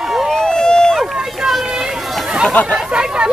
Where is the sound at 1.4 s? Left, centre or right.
Centre.